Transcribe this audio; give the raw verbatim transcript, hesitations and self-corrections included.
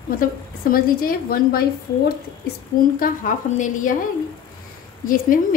मतलब समझ लीजिए one by fourth spoon का हाफ हमने लिया है, ये इसमें हम।